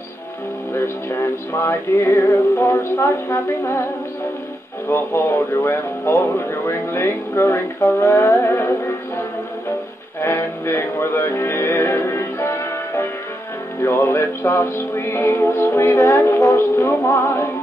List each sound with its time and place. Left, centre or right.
1.5 s music: left
2.7 s music: left
4.8 s music: left
8.4 s music: left
10.2 s music: left
16.5 s music: left